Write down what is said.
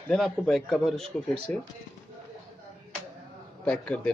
Then आपको back cover उसको फिर से पैक कर देना।